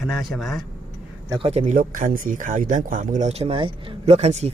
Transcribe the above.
ข้างหน้าใช่ไหม แล้วก็จะมีรถคันสีขาวอยู่ด้านขวามือเราใช่ไหมรถคันสี